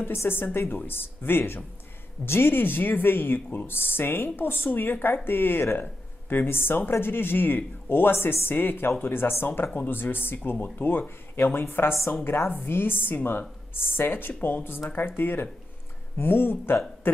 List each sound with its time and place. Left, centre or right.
0.0 s speech: left
17.0 s cough: left